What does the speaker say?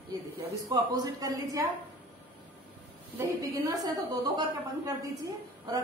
ये देखिए, अब इसको अपोजिट कर लीजिए आप। देखिए बिगिनर्स है तो दो दो करके बंद कर दीजिए और।